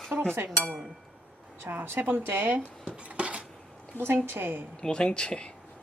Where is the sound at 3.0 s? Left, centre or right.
Right.